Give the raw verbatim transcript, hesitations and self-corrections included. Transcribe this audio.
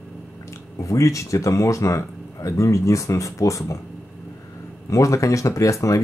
Вылечить это можно одним единственным способом. Можно, конечно, приостановить.